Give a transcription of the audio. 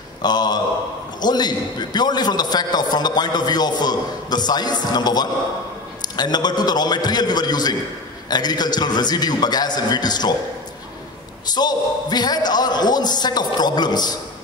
Only purely from the fact of, from the point of view of the size, number one, and number two, the raw material we were using, agricultural residue, bagasse and wheat straw. So we had our own set of problems.